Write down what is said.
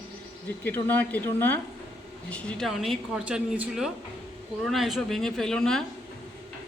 যে কেটো না কেটো না, এই সিঁড়িটা অনেক খরচা নিয়েছিল, করো না, এসব ভেঙে ফেলো না।